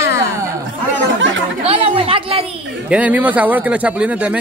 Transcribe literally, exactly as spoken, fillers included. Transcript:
No la abuela Gladys. Tiene el mismo sabor que los chapulines de México.